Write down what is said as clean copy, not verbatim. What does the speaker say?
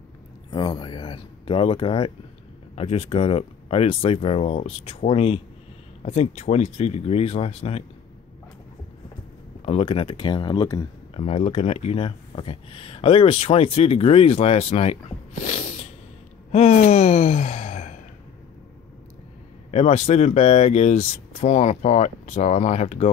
Oh my God. Do I look alright? I just got up. I didn't sleep very well. It was 20, I think 23 degrees last night. I'm looking at the camera. I'm looking. Am I looking at you now? Okay. I think it was 23 degrees last night. And my sleeping bag is falling apart, so I might have to go.